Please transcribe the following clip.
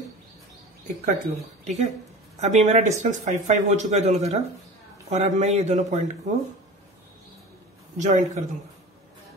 एक कट लूंगा, ठीक है। अब ये मेरा डिस्टेंस 5 5 हो चुका है दोनों तरफ, और अब मैं ये दोनों पॉइंट को ज्वाइंट कर दूंगा।